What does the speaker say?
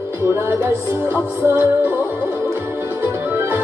돌아갈 수 없어요.